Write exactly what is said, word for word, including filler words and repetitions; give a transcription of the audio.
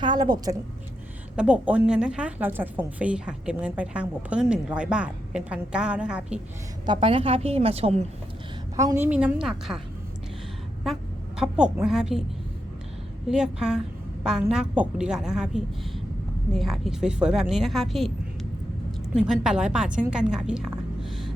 ระบบจัด ระบบโอนเงินนะคะ เราจัดส่งฟรีค่ะ เก็บเงินไปทางบวกเพิ่มหนึ่งร้อยบาท เป็นพันเก้านะคะพี่ ต่อไปนะคะพี่มาชม พระองค์นี้มีน้ำหนักค่ะ นักพระปกนะคะพี่ เรียกพระปางนาคปกดีกว่านะคะพี่ นี่ค่ะพี่สวยๆแบบนี้นะคะพี่ หนึ่งพันแปดร้อย บาทเช่นกันค่ะพี่ค่ะ